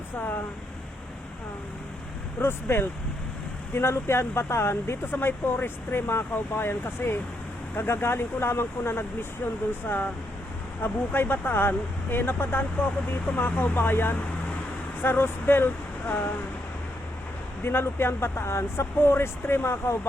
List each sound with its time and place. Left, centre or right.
2.4 s speech: left
10.8 s speech: left
17.6 s speech: left